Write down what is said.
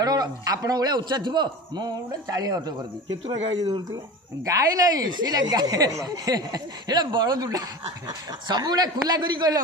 ଆପଣ ଭଳିଆ ଉଚ୍ଚା ଥିବ, ମୁଁ ଗୋଟେ ଚାଳିଆ ଗଛ କରିଦିଏ। କେତେଟା ଗାଈ ଧରୁଥିଲା? ଗାଈ ନାହିଁ, ସେଇଟା ଗାଈ, ସେଇଟା ବଳଦୁଟା। ସବୁଗୁଡ଼ା ଖୋଲା କରି କହିଲେ।